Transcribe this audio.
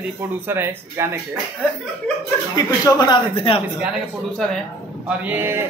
जी producer है इस गाने के। कुछ बना देते हैं आप। इस गाने के प्रोड्यूसर हैं और ये।